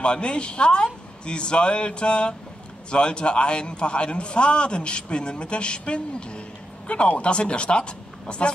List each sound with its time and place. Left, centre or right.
0.0 s a man's voice: left